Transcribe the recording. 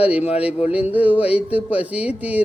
மழை பொழிந்து வைத்து பசி தீர்.